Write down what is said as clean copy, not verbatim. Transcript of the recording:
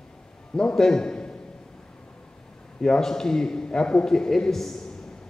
Não tem. E acho que é porque eles.